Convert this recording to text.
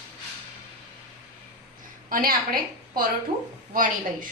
અને આપણે પરોઠું વણી લઈશું.